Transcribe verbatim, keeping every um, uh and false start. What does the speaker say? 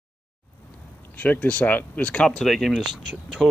Check this out. This cop today gave me this total.